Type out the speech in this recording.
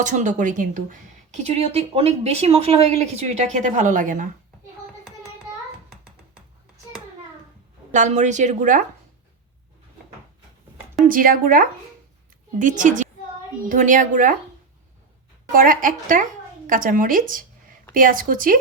পছন্দ করি, কিন্তু খিচুড়ি অনেক বেশি মশলা হয়ে গেলে খিচুড়িটা খেতে ভালো লাগে না। লাল মরিচের গুঁড়া, জিরা গুঁড়া দিচ্ছি, ধনিয়া গুঁড়া করা একটা কাঁচামরিচ, পেঁয়াজ কুচি।